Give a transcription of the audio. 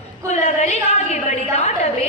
ಕುಲಗಳಿಗಾಗಿ ಬಡಿದಾಟ.